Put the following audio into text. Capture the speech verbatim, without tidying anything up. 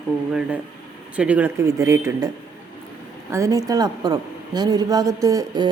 പൂവുകളുടെ ചെടികളൊക്കെ വിതറിയിട്ടുണ്ട്. അതിനേക്കാൾ അപ്പുറം ഞാൻ ഒരു ഭാഗത്ത്.